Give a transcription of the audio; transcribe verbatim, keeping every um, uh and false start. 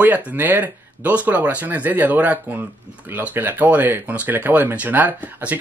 Voy a tener dos colaboraciones de Diadora con los que le acabo de, con los que le acabo de mencionar. Así.